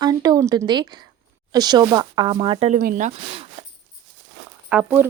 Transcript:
అంటూ ఉంటుంది శోభ. ఆ మాటలు విన్న అపూర్వ.